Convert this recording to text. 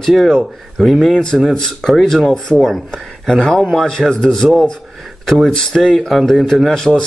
Material remains in its original form and how much has dissolved through its stay on the international.